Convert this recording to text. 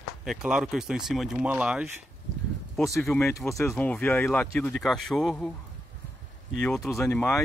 É claro que eu estou em cima de uma laje. Possivelmente vocês vão ouvir aí latido de cachorro e outros animais.